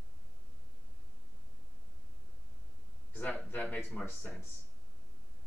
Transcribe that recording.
Because that makes more sense.